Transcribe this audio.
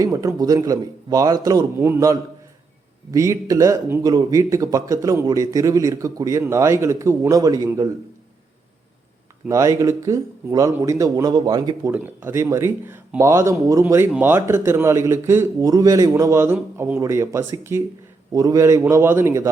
மற்றும் புதன்கிழமை வாரத்தில் ஒரு 3 நாள் வீட்டில் உங்களோட வீட்டுக்கு பக்கத்தில் உங்களுடைய தெருவில் இருக்கக்கூடிய நாய்களுக்கு உணவளியுங்கள். நாய்களுக்கு உங்களால் முடிந்த உணவை வாங்கி போடுங்க. அதே மாதிரி மாதம் ஒரு முறை மாற்றுத்திறனாளிகளுக்கு ஒருவேளை உணவாதும் அவங்களுடைய பசிக்கு ஒருவேளை உணவாதும் நீங்கள்.